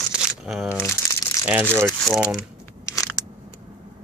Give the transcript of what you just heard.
Android phone.